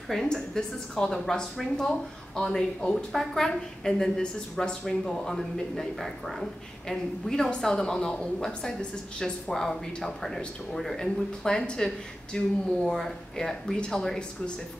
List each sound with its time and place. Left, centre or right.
0.1 s a woman's voice: centre
2.8 s speech: left
3.1 s a woman's voice: centre